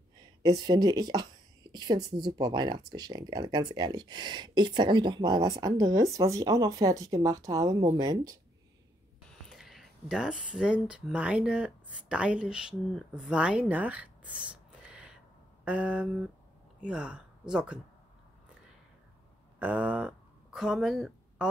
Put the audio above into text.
Ist, finde ich auch, ich finde es ein super Weihnachtsgeschenk, ganz ehrlich. Ich zeige euch noch mal was anderes, was ich auch noch fertig gemacht habe. Moment. Das sind meine stylischen Weihnachts- Socken. Kommen